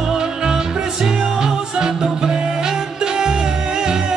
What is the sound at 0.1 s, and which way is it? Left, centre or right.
Music, right.